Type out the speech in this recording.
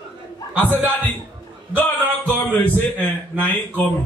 I say, "Daddy, God don call me." He say, "Eh, na him call me."